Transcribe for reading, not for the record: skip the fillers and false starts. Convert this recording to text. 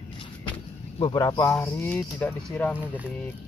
Beberapa hari tidak disiram nih, jadi.